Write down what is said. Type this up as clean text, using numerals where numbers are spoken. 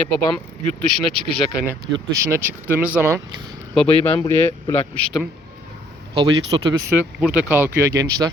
Babam yurt dışına çıkacak hani. Yurt dışına çıktığımız zaman babayı ben buraya bırakmıştım. Havayık otobüsü burada kalkıyor gençler.